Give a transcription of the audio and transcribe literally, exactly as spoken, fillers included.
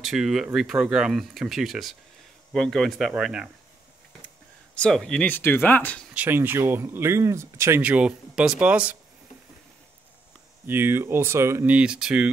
To reprogram computers. Won't go into that right now. So you need to do that, change your looms, change your busbars. You also need to